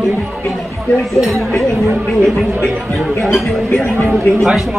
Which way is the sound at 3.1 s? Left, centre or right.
Left.